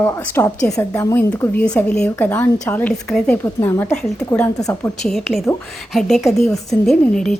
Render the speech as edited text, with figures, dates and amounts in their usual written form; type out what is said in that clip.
Stop చేసేద్దాము, ఎందుకు views అవి లేవు కదా అని చాలా డిస్కరేజ్ అయిపోతున్నాను అనమాట. హెల్త్ కూడా అంత సపోర్ట్ చేయట్లేదు, హెడేక్ అది వస్తుంది నేను ఎడిట్.